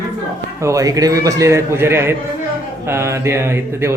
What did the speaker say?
हो का, इकडे बी बसलेले आहेत, पुजारी आहेत. इथं देव.